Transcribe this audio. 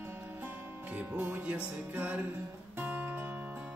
Que voy a secar.